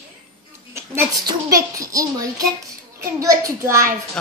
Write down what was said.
That's too big to eat, Mom. You can do it to drive.